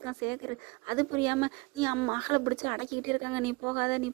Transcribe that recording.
இருக்கான் சேகர். அது புரியாமல் நீ அம்மா மகளை பிடிச்சி அடக்கிக்கிட்டே இருக்காங்க, நீ போகாத நீ.